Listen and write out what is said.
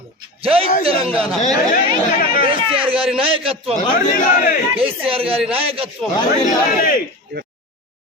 జై తెలంగాణ. కేసీఆర్ గారి నాయకత్వం, కేసీఆర్ గారి నాయకత్వం.